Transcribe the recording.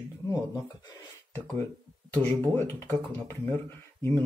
Ну, однако, такое тоже бывает. Вот как, например, именно.